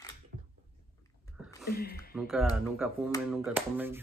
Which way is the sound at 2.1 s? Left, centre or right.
Centre.